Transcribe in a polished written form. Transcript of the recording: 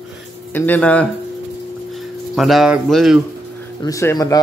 And then my dog Blue. Let me see my dog.